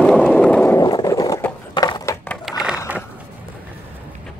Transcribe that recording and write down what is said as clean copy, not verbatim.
(no speech)